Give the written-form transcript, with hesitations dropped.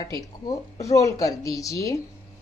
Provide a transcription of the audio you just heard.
पराठे को रोल कर दीजिए।